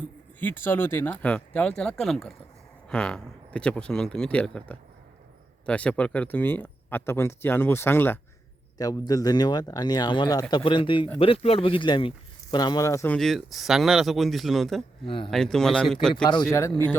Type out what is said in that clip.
Heat चालू होते ना, त्यावेळेला त्याला कलम करतात. हां, त्याच्यापासून मग तुम्ही तयार करता. तर अशा प्रकारे तुम्ही आत्तापर्यंतचे अनुभव सांगला त्याबद्दल धन्यवाद. आणि आम्हाला आत्तापर्यंत बरेच प्लॉट बघितले आम्ही, पण आम्हाला असं म्हणजे सांगणार असं कोणी दिसलं नव्हतं. आणि तुम्हाला आम्ही शेतकरी फार हुशार आहेत. मी.